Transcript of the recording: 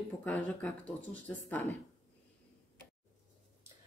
Покажа как точно ще стане.